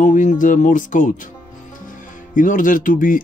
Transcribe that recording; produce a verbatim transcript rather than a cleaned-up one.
Knowing the Morse code. In order to be